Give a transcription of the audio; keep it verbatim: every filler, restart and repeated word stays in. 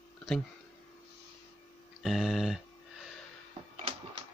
thing. Uh,